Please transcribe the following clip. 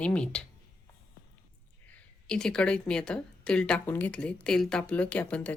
मीठ. इथे कढईत मी आता तेल टाकून घेतले. तेल तापलं की आपण.